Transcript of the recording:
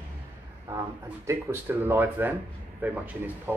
And Dick was still alive then, very much in his